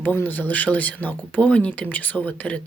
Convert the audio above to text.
Бо воно залишилося на окупованій тимчасово території.